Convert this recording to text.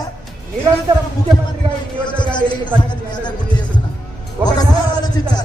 నిరంతరం ముఖ్యమంత్రిగా ఈ నియోజకవర్గాన్ని ఏలిన సంగతి మీ అందరికీ గుర్తు చేస్తున్నా. ఒకసారి ఆలోచించాలి.